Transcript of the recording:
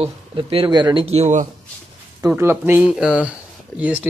Repair वगैरह नहीं किया हुआ, टोटल अपनी ये।